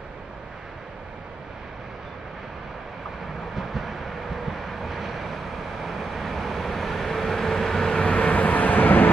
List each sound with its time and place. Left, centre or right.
3.5 s vehicle: centre
8.0 s vehicle: left